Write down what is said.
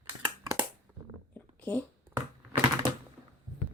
이렇게.